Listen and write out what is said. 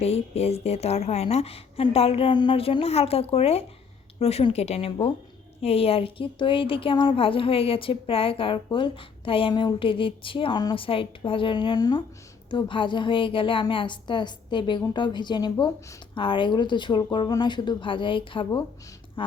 পেঁয়াজ দিয়ে তো আর হয় না। আর ডাল রান্নার জন্য হালকা করে রসুন কেটে নেব, এই আর কি। তো এইদিকে আমার ভাজা হয়ে গেছে প্রায় কারকোল, তাই আমি উল্টে দিচ্ছি অন্য সাইড ভাজার জন্য। তো ভাজা হয়ে গেলে আমি আস্তে আস্তে বেগুনটাও ভেজে নেব। আর এগুলো তো ঝোল করব না, শুধু ভাজাই খাবো।